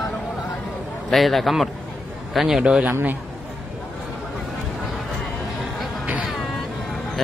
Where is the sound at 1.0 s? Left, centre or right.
Centre.